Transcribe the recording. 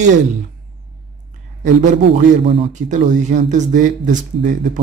El verbo ouvrir, bueno, aquí te lo dije antes de poner.